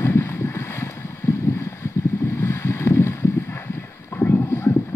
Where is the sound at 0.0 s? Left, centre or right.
Left.